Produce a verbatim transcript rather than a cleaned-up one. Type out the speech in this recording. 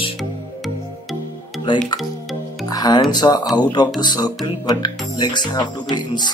Like hands are out of the circle but legs have to be inside.